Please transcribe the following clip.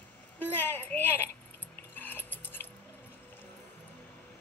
Lärare.